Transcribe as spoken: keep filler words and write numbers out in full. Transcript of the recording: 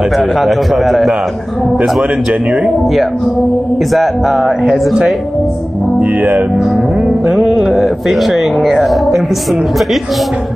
I do. I Can't talk about it. Nah. There's one in January. Yeah. Is that uh, Hesitate? Yeah. Mm, featuring uh, Emerson Beach.